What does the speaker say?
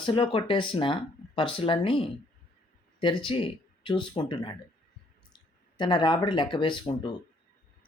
బస్సులో కొట్టేసిన పర్సులన్నీ తెరిచి చూసుకుంటున్నాడు, తన రాబడి లెక్కవేసుకుంటూ.